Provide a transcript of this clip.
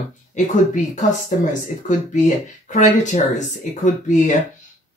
It could be customers, it could be creditors, it could be